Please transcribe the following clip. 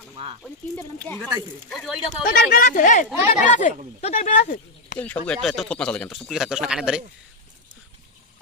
তোদের বেল আছে, তোদের বেল আছে, তোদের বেল আছে। সব এত এত থোতমা চলে কেন? তোর শুক্রিয়া থাকতো না কানের ধারে।